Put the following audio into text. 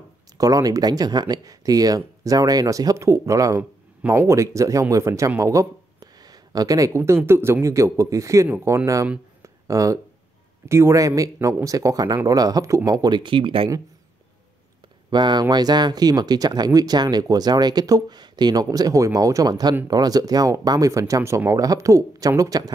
Clone này bị đánh chẳng hạn ấy, thì Zaure nó sẽ hấp thụ đó là máu của địch dựa theo 10% máu gốc. Cái này cũng tương tự giống như kiểu của cái khiên của con Kyurem ấy, nó cũng sẽ có khả năng đó là hấp thụ máu của địch khi bị đánh. Và ngoài ra khi mà cái trạng thái ngụy trang này của Zaure kết thúc thì nó cũng sẽ hồi máu cho bản thân, đó là dựa theo 30% số máu đã hấp thụ trong lúc trạng thái.